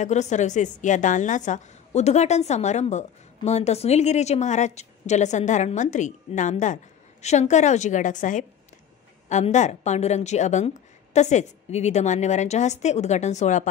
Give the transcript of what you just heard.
Agro services या दालनाचा उद्घाटन समारंभ महंत सुनील गिरीजी महाराज, जलसंधारण मंत्री नामदार शंकररावजी गडाख साहेब, आमदार पांडुरंगजी अभंग तसेच विविध मान्यवरांच्या हस्ते उद्घाटन सोहळा.